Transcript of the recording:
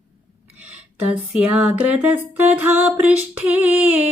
തസ്യാഗ്രതസ്തഥാ പൃഷ്ഠേ.